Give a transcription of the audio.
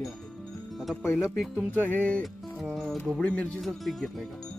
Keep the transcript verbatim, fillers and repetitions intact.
आहे. आता पहिलं पीक तुमचं हे अं, ढोबळी मिरचीचंच पीक घेतलंय का?